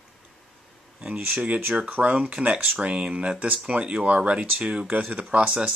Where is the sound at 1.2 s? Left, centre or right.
Right.